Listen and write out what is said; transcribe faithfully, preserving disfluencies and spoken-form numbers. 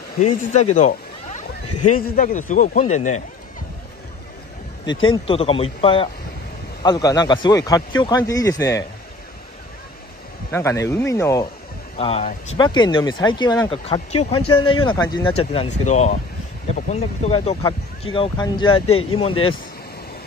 平日だけど、平日だけどすごい混んでんね。で、テントとかもいっぱいあるから、なんかすごい活気を感じていいですね。なんかね、海の、あ、千葉県の海、最近はなんか活気を感じられないような感じになっちゃってたんですけど、やっぱこんだけ人がいると活気が感じられていいもんです。